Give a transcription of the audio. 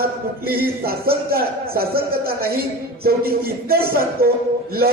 कुठलीही सासंगता नाही. शेवटी इतकंच सांगतो.